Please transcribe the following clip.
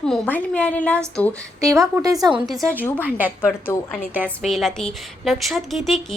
Mobile मिळालेला असतो, तेव्हा कुठे जाऊन तिचा जीव भांड्यात पडतो आणि त्याच वेळेला ती लक्षात घेते की.